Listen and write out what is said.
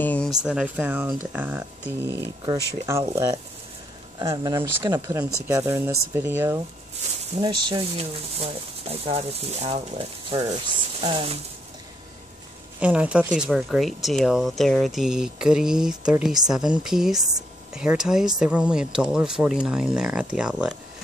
Things that I found at the grocery outlet, and I'm just going to put them together in this video. I'm going to show you what I got at the outlet first. And I thought these were a great deal. They're the Goody 37 piece hair ties. They were only $1.49 there at the outlet.